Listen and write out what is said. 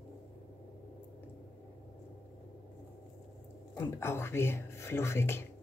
Und auch wie fluffig.